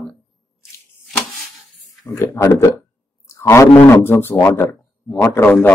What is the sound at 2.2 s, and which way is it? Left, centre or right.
A man's voice, left.